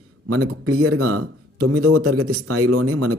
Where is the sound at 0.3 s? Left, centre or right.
Right.